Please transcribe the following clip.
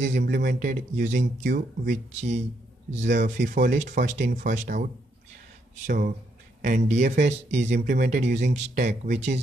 Is implemented using queue, which is a FIFO list, first in first out. So, and DFS is implemented using stack, which is